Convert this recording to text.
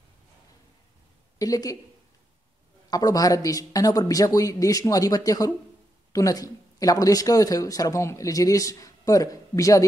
એટલે કે આપણો ભારત દેશ, એના ઉપર બીજા કોઈ દેશનું આધિપત્ય ખરું? તો નથી. એટલે આપણો દેશ કયો થયો? સાર્વભૌમ. એટલે જે દેશ પર બીજા